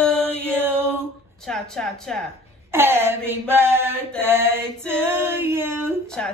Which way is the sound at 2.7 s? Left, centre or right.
Centre.